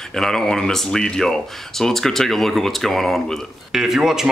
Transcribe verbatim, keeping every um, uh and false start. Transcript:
And I don't want to mislead y'all. So let's go take a look at what's going on with it. If you watch my